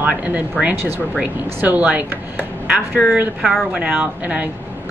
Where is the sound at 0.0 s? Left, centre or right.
Centre.